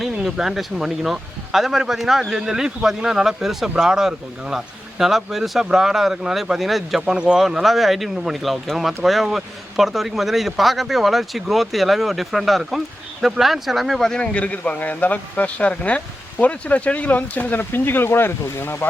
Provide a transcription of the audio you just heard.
நீங்கள் பிளான்டேஷன் பண்ணிக்கணும். அதே மாதிரி பார்த்தீங்கன்னா இந்த லீஃப் பார்த்தீங்கன்னா நல்லா பெருசாக ப்ராடாக இருக்கும், ஓகேங்களா? நல்லா பெருசாக ப்ராடாக இருக்கனாலே பார்த்தீங்கன்னா ஜப்பான் கொய்யா நல்லாவே ஐடென்டிஃபை பண்ணிக்கலாம், ஓகேங்களா? மற்ற கொய்யாவை பொறுத்த வரைக்கும் பார்த்தீங்கன்னா இது பார்க்கறதுக்கு வளர்ச்சி, க்ரோத் எல்லாமே ஒரு டிஃப்ரெண்ட்டாக இருக்கும். இந்த பிளான்ட்ஸ் எல்லாமே பார்த்தீங்கன்னா இங்கே இருக்குது பாருங்க, எந்த அளவுக்கு ஃப்ரெஷ்ஷாக இருக்குன்னு. ஒரு சில செடிகள் வந்து சின்ன சின்ன பிஞ்சுகள் கூட இருக்குது, ஓகேங்களா?